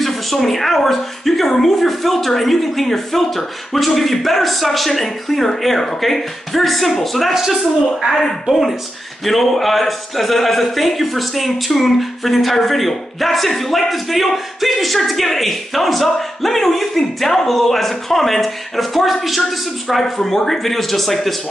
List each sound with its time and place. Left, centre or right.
0.0 s speech: centre
7.3 s a woman's voice: centre
20.0 s speech: centre